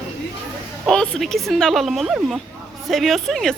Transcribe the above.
Olsun, ikisini de alalım, olur mu? Seviyorsun ya.